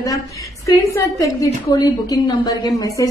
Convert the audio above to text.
Screen shot ತೆಗೆದಿಟ್ಕೊಳ್ಳಿ, booking ನಂಬರ್ಗೆ message.